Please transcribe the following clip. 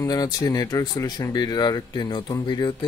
জানাচ্ছি network solution বিডির আরেকটি নতুন ভিডিওতে।